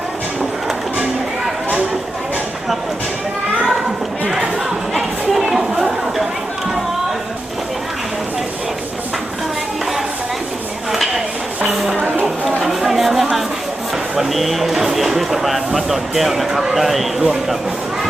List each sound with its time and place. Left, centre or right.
4.9 s chatter: centre
10.9 s chopping: centre
12.6 s a sound: centre